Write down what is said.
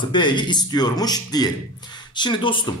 B'yi istiyormuş diyelim. Şimdi dostum.